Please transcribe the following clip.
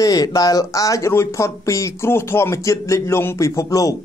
ដែលអាចរួចផុតពីគ្រោះធម្មជាតិលិចលង់ពិភពលោក។